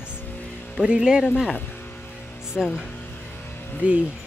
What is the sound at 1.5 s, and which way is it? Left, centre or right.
Music, left.